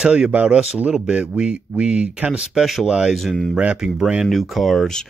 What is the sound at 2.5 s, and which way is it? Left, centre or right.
Speech, centre.